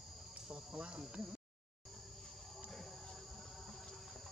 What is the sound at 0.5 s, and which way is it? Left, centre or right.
Cricket, right.